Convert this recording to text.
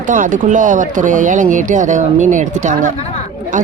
அதுக்குள்ளே ஒருத்தர் ஏலம் கேட்டு அதை மீனை எடுத்துட்டாங்க.